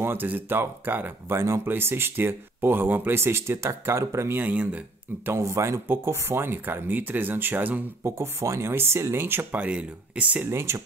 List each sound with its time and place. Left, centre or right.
0.0 s speech: right
5.2 s speech: right
8.2 s speech: right; by 10.5 s centre
10.5 s speech: right